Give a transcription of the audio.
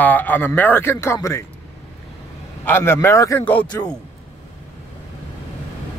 An American company. And the American go to